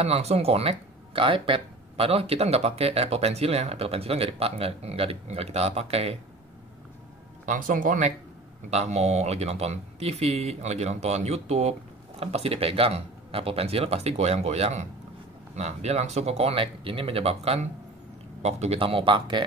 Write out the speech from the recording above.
Langsung connect ke iPad. Padahal kita nggak pakai Apple Pencil ya, Apple Pencil nggak kita pakai. Langsung connect. Entah mau lagi nonton TV, lagi nonton YouTube, kan pasti dipegang. Apple Pencil pasti goyang-goyang. Nah, dia langsung ke connect. Ini menyebabkan waktu kita mau pakai